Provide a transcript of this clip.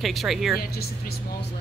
Cakes right here. Yeah, just the three smalls left.